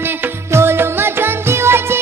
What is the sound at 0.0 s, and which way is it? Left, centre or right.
Music, right.